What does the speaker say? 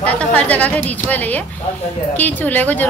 तो हर जगह का रिचुअल है ये कि चूल्हे को।